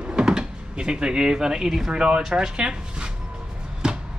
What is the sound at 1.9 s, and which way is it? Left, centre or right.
Speech, right.